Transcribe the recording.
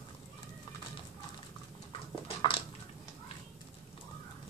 (no speech)